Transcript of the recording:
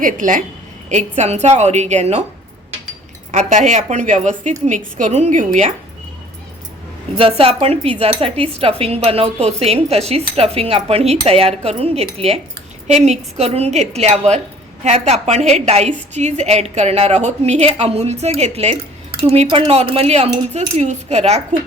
घेतला आहे, 1 चमचा ऑरिगॅनो. आता हे आपण व्यवस्थित मिक्स करून घेऊया. जसं आपण पिझ्झासाठी स्टफिंग बनवतो, सेम तशी स्टफिंग आपण ही तयार करून घेतली आहे. हे मिक्स करून घेतल्यावर ह्यात आपण हे डाईस चीज ॲड करणार आहोत. मी हे अमूलचं घेतले, तुम्ही पण नॉर्मली अमूलचंच यूज करा. खूप.